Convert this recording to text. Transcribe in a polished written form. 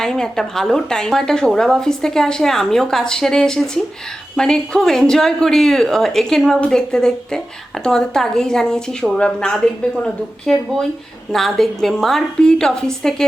একটা ভালো টাইম। একটা সৌরভ অফিস থেকে আসে, আমিও কাজ সেরে এসেছি, মানে খুব এনজয় করি একেনবাবু দেখতে দেখতে। আর তোমাদের তো আগেই জানিয়েছি, সৌরভ না দেখবে কোনো দুঃখের বই, না দেখবে মারপিট অফিস থেকে।